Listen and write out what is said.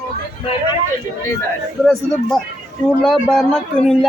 Burası da Urla Barınak Gönüllüler.